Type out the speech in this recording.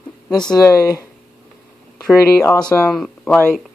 This is a pretty awesome, like,